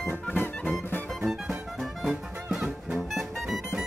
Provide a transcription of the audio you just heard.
(no speech)